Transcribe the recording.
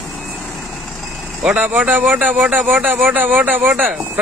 പോട്ടെ പോട്ടെ പോട്ടെ പോട്ടെ പോട്ടെ പോട്ടെ പോട്ടെ പോട്ടെ.